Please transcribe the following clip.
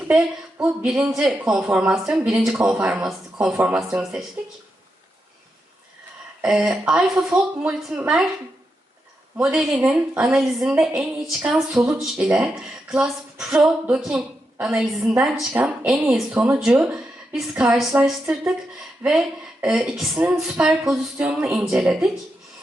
Ve bu birinci konformasyon, birinci konformasyonu seçtik. AlphaFold multimer modelinin analizinde en iyi çıkan sonuç ile ClusPro docking analizinden çıkan en iyi sonucu biz karşılaştırdık ve ikisinin süperpozisyonunu inceledik.